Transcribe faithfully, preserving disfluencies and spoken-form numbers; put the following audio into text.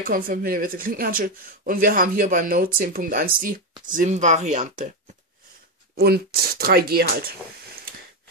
Komma fünf Millimeter Klinkenanschluss und wir haben hier beim Note zehn Punkt eins die SIM-Variante. Und drei G halt.